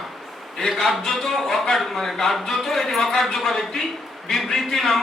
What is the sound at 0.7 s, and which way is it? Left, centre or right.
A man's voice, centre.